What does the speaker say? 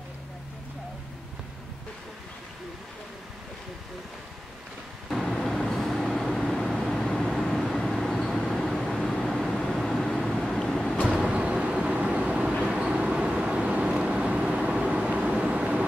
(no speech)